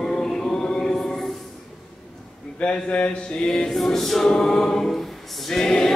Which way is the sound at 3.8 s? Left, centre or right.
Centre.